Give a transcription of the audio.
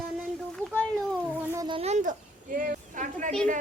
ಒಂದೊಂದು ಹೂಗಳು ಒಂದೊಂದು ಒಂದೊಂದು.